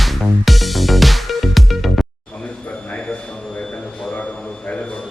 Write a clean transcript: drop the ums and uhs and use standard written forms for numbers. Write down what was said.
Communist party నాయకత్వంలో రైతాంగ పోరాటంలో సాయుధ.